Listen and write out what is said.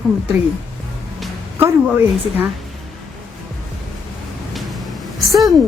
มนตรี ก็ดูเอาเองสิคะ ซึ่ง